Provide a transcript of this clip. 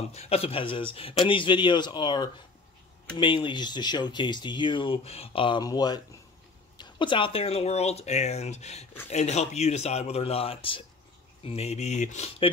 That's what Pezz is. And these videos are mainly just to showcase to you what's out there in the world and help you decide whether or not maybe